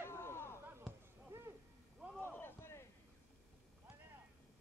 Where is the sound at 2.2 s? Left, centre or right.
Left.